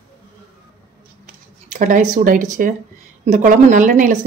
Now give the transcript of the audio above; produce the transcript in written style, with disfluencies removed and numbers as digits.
கடாய் சூடாயிடுச்சு. இந்த குழம்பு நல்லெண்ணெயில்.